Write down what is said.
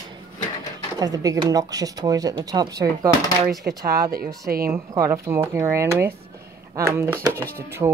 Have the big obnoxious toys at the top. So we've got Harry's guitar that you'll see him quite often walking around with. This is just a tool.